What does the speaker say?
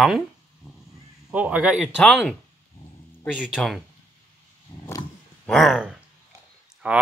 Tongue? Oh, I got your tongue. Where's your tongue?